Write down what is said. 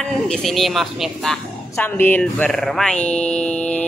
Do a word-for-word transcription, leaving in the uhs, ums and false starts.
Di sini Mas Miftah sambil bermain.